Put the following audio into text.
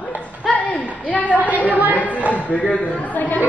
Sutton, you're not gonna open the new one? This is bigger than.